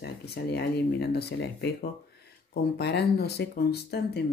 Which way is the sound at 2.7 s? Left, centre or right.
Left.